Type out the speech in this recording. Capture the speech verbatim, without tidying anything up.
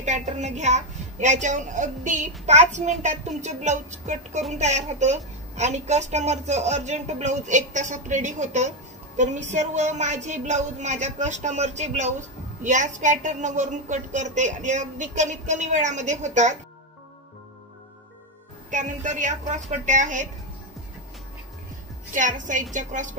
Pattern घ्या, याच्यावरून अगदी पाच मिनिटात तुमचं ब्लाऊज कट करून तयार होतं आणि कस्टमरचं अर्जंट ब्लाऊज एक तासात रेडी होतं. तर मी सर्व माझे ब्लाऊज, माझ्या कस्टमरचे ब्लाऊज याच पॅटर्न वरून कट करते आणि अगदी कमीत कमी वेळामध्ये होतात. त्यानंतर या क्रॉस पट्ट्या आहेत, चार साईजच्या क्रॉस.